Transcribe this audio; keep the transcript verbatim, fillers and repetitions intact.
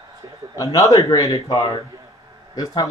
Another graded card. This time.